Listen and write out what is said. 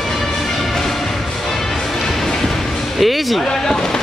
Easy.